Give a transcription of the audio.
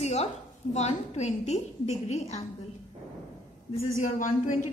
Your 120 degree angle. This is your 120.